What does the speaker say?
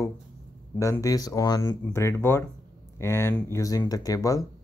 Done this on breadboard and using the cable.